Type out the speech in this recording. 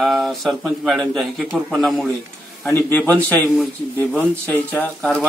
सरपंच मॅडमच्या हेकेखोरपणामुळे आणि बेबंदशाहीच्या कारभार.